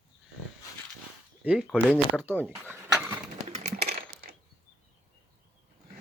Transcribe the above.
I kolejny kartonik.